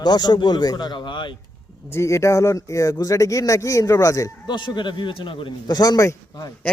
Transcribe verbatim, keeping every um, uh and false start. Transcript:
দর্শক বলবে। টাকা ভাই। জি, এটা হলো আহ, গুজরাটি গির নাকি ইন্দো ব্রাজিল? দর্শক এটা বিবেচনা করে নিবে। তো শাওন ভাই। ভাই।